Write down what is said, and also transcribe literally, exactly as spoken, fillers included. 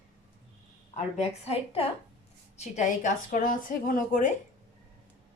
আর back সাইডটা ছিটাই কাজ করা আছে ঘন করে।